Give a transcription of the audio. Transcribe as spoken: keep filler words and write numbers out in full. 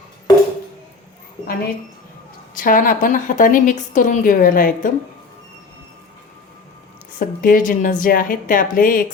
आणि छान आपण हाताने मिक्स करून घेऊयाला एकदम. सगळे जिन्नस जे आहेत ते आपले एक.